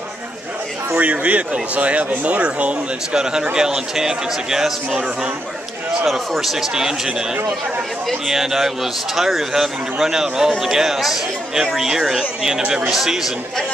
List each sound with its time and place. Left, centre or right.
0.9 s a man's voice: right; by 4.7 s centre
4.9 s speech: right
6.0 s a man's voice: centre
8.3 s a man's voice: centre